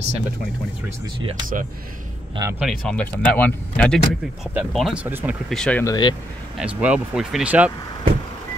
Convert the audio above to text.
December 2023, so this year. So plenty of time left on that one. Now I did quickly pop that bonnet, so I just want to quickly show you under there as well before we finish up.